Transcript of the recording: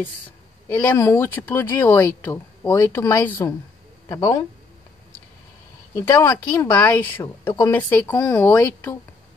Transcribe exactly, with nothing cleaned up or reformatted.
Ele é múltiplo de oito, oito mais um, tá bom? Então, aqui embaixo, eu comecei com oito.